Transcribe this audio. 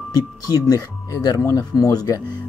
Пептидных гормонов мозга.